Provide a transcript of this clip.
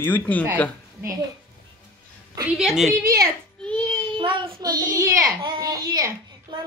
Уютненько. Не. Привет, Не. Привет! Мама, смотри. Ие, ие. Мама.